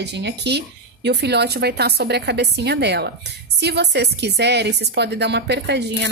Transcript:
Aqui, e o filhote vai estar sobre a cabecinha dela. Se vocês quiserem, vocês podem dar uma apertadinha.